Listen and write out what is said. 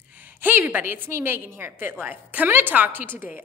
Hey everybody, it's me Megan here at FitLife, coming to talk to you today